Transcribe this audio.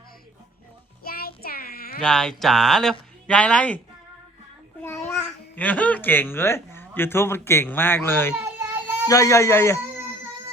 ยายจ๋า ยายจ๋าเร็ว ยายอะไร ยายอะ เออเก่งเลย YouTube มันเก่งมากเลยยายยายยายยาย